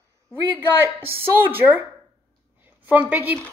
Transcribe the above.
We got Soldier from Biggie.